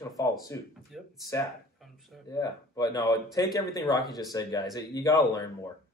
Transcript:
Gonna follow suit. Yep. It's sad. 100%. Yeah, but no, take everything Rocky just said, guys. You gotta learn more.